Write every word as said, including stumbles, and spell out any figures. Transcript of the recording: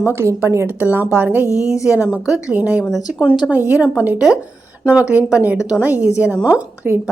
நம்ம க்ளீன் பண்ணி எடுத்துடலாம். பாருங்கள், ஈஸியாக நமக்கு க்ளீனாகி வந்துச்சு. கொஞ்சமாக ஈரம் பண்ணிவிட்டு நம்ம க்ளீன் பண்ணி எடுத்தோன்னா ஈஸியாக நம்ம க்ளீன்.